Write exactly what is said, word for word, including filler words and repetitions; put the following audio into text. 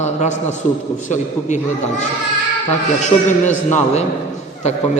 Раз на сутку, все, і побігли далі. Так, якщо би ми знали, так пам'ятаємо,